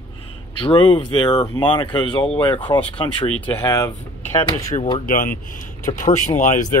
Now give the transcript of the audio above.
Drove their Monacos all the way across country to have cabinetry work done to personalize their